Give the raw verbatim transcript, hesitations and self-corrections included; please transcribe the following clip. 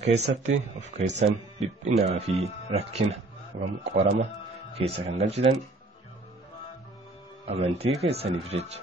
Keessatti of keessan dhiphinaa fi rakkina qorama keessa kan galchitan amantii keessaniif jecha.